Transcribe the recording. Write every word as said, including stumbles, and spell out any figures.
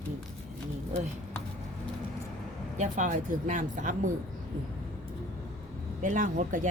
นี่นี่เอ้ย อย่าฟ้าวให้ถึกน้ำสามมื้อ เวลาหดก็อย่า